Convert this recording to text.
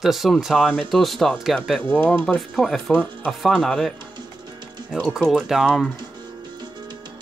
After some time it does start to get a bit warm, but if you put a fan at it, it'll cool it down.